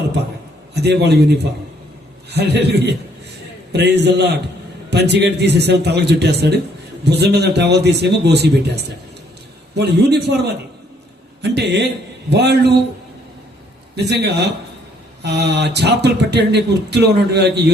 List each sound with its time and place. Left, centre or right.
0.7 s a man's voice: right
2.3 s speech: right
13.9 s speech: right